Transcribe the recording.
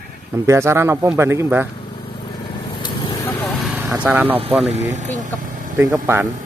Nembe acara napa, Mbah, niki, Mbah? Napa? Acara napa niki? Tingkep. Tingkepan.